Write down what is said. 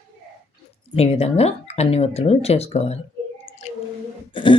ఈ విధంగా అన్ని ఒత్తులు చేసుకోవాలి.